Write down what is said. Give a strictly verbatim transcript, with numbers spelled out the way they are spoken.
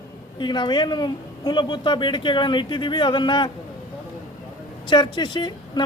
ಈಗ ನಾವೇನು ಮೂಲಭೂತ ಬೇಡಿಕೆಗಳನ್ನು ಇಟ್ಟಿದ್ದೀವಿ, ಅದನ್ನು ಚರ್ಚಿಸಿ.